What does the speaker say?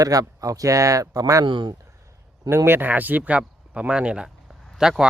ครับเอาแค่ประมาณ1เมตร50ครับ ประมาณนี้แหละจักขวา